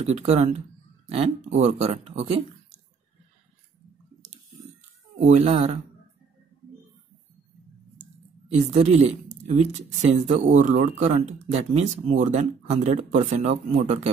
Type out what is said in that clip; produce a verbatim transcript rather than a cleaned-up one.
Circuit current and overcurrent. Okay, O L R is the relay which sense the overload current, that means more than hundred percent of motor.